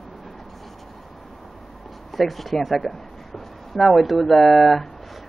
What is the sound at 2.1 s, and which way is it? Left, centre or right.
Speech, centre.